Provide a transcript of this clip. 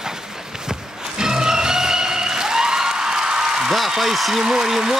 Да, поистине море эмоций.